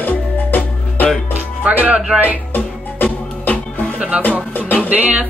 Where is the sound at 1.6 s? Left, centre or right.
Right.